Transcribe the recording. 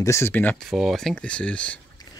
This has been up for, I think this is